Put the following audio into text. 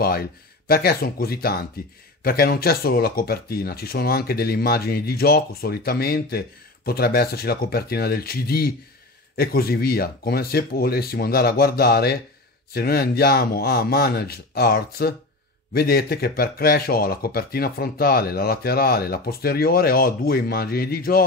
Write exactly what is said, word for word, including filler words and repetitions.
File. Perché sono così tanti? Perché non c'è solo la copertina, ci sono anche delle immagini di gioco solitamente, potrebbe esserci la copertina del C D e così via. Come se volessimo andare a guardare, se noi andiamo a Manage Arts, vedete che per Crash ho la copertina frontale, la laterale, la posteriore, ho due immagini di gioco.